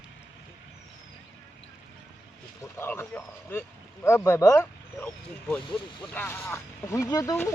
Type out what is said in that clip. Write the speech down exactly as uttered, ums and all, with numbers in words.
ભાઈ બા, હુઈ ગયો તું.